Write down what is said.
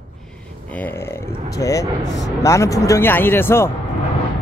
예, 이렇게 많은 품종이 아니라서.